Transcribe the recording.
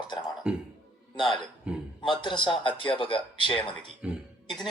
പ്രവർത്തനമാണ്. 4. മദ്രസ അധ്യാപക ക്ഷേമനിധി. ഇതിനെ